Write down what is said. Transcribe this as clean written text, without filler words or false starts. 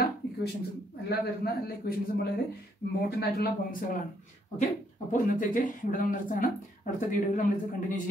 ഇക്വേഷൻസും എല്ലാ തരുന്ന എല്ലാ ഇക്വേഷൻസും വളരെ ഇമ്പോർട്ടന്റ് ആയിട്ടുള്ള പോയിന്റ്സുകളാണ്. ഓക്കെ, അപ്പോൾ ഇന്നത്തേക്ക് ഇവിടെ നമ്മൾ നിർത്താണ്. അടുത്ത വീഡിയോയിൽ നമ്മളിത് കണ്ടിന്യൂ ചെയ്യും.